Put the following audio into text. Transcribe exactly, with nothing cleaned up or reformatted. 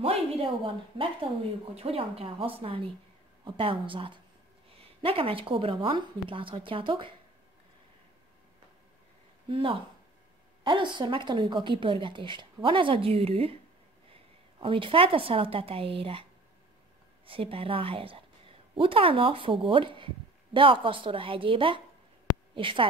Mai videóban megtanuljuk, hogy hogyan kell használni a peonzát. Nekem egy kobra van, mint láthatjátok. Na, először megtanuljuk a kipörgetést. Van ez a gyűrű, amit felteszel a tetejére. Szépen ráhelyezed. Utána fogod, beakasztod a hegyébe, és fel.